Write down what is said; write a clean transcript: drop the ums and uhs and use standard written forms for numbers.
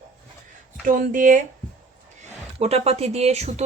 Stone দিয়ে, গোটাপাতি দিয়ে, সুতো।